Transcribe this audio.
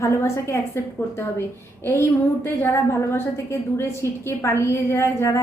ভালোবাসাকে অ্যাকসেপ্ট করতে হবে। এই মুহূর্তে যারা ভালোবাসা থেকে দূরে ছিটকে পালিয়ে যায়, যারা